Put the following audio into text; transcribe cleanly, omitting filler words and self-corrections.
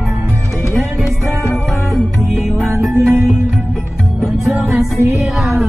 Yen wis tak wanti-wanti, ojo ngasih.